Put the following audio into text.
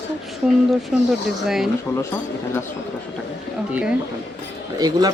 খুব সুন্দর সুন্দর ডিজাইন। 1600, এটা জাস্ট 1700 টাকা। ওকে। এগুলা।